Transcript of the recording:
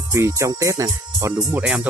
Vì trong Tết này còn đúng một em thôi.